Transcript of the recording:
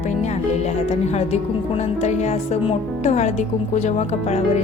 आणलेले आहेत. आणि हळदी कुंकूनंतर हे असं मोठं हळदी कुंकू जेव्हा कपाळावर.